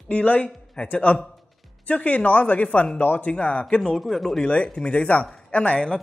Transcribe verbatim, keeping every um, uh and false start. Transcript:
Delay hay chất âm. Trước khi nói về cái phần đó chính là kết nối cũng như độ delay thì mình thấy rằng em này nó.